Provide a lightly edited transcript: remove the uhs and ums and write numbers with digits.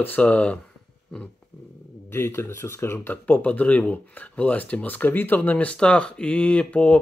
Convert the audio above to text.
Деятельностью, скажем так, по подрыву власти московитов на местах и по